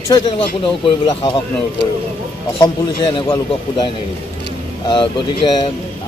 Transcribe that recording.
নিশ্চয় তেনেকুৱা কোনেও কৰিবলৈ সাহস নকৰিব। অসম পুলিচে এনেকুৱা লোকক সোধাই নেৰিব। গতিকে।